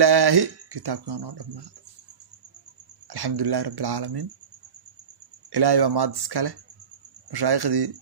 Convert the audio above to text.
Kitaabkii waa noo dhamaaday, alxamdulilahi rabbi alcaalamiin. Ilaahay baa mahad iska leh, mashaaikhdii.